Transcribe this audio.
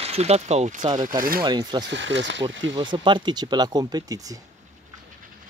Ciudat ca o țară care nu are infrastructură sportivă să participe la competiții.